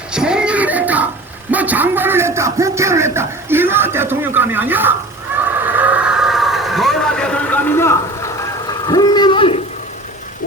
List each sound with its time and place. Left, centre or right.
0.1 s music: centre
1.5 s a sound: centre
8.9 s speech: centre